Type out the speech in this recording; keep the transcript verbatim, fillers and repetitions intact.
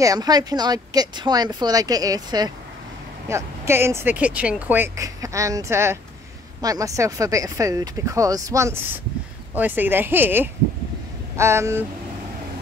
Yeah, I'm hoping I get time before they get here to you know, get into the kitchen quick and uh, make myself a bit of food, because once obviously they're here, um,